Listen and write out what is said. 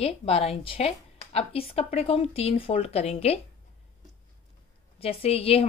ये 12 इंच है। अब इस कपड़े को हम 3 फोल्ड करेंगे। जैसे ये।